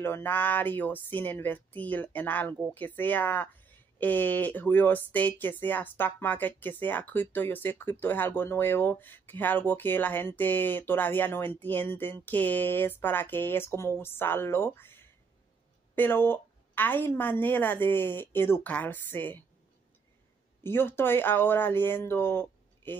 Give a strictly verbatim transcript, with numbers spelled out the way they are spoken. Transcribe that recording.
Millonario sin invertir en algo, que sea eh, real estate, que sea stock market, que sea cripto. Yo sé cripto es algo nuevo, que es algo que la gente todavía no entiende qué es, para qué es, cómo usarlo. Pero hay manera de educarse. Yo estoy ahora leyendo.